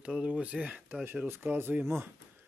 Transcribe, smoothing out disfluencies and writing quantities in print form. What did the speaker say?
То, друзі, далі розказуємо.